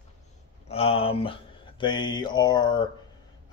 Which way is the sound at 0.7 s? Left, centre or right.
Left.